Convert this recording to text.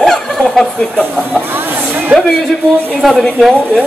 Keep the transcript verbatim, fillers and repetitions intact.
고맙습니다. 옆에 계신 분 인사드릴게요. 예.